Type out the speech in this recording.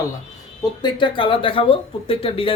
প্রত্যেকটা কালার দেখাবো, প্রত্যেকটা ডিজাইন।